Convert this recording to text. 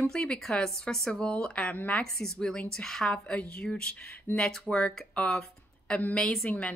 Simply because, first of all, Max is willing to have a huge network of amazing